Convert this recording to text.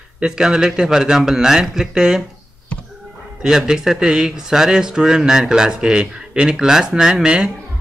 इसके अंदर लिखते हैं, for example 9th लिखते हैं, तो ये आप देख सकते हैं ये सारे student 9th class के हैं, यानी क्लास 9 में।